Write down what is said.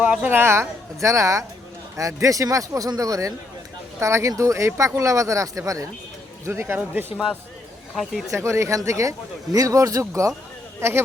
আপনারা যারা দেশি মাছ পছন্দ করেন তারা কিন্তু এই পাকুল্লা বাজারে আসতে পারেন। যদি কারো দেশি মাছ খাইতে ইচ্ছা করে এখান থেকে নির্ভরযোগ্য একেবারে।